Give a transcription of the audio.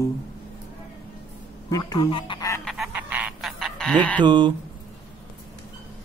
मिट्ठू, मिट्ठू।